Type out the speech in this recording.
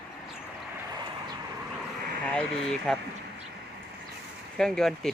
ท้ายดีครับ เครื่องยนต์ติด